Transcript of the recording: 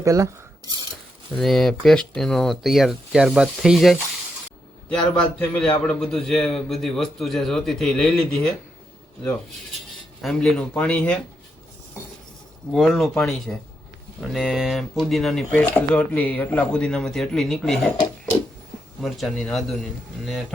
પહેલાં અને પેસ્ટ એનો તૈયાર ત્યારબાદ થઈ જાય. ત્યારબાદ ફેમિલી, આપણે બધું જે બધી વસ્તુ જે જોતી થઈ લઈ લીધી છે. જો, આંબલીનું પાણી છે, ગોળનું પાણી છે અને પુદીનાની પેસ્ટ. જો, એટલા પુદીનામાંથી એટલી નીકળી છે, મરચાની ને આદુની અને.